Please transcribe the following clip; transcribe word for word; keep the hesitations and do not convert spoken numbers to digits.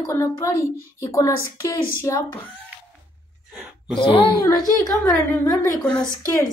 Iko na pali iko na scales hapa. Onsongo. Eh, unajua hii kamera nimeona iko na scales.